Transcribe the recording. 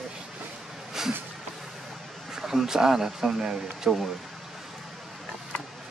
ខំស្អាតណាស់សំណែវាចូលមើល។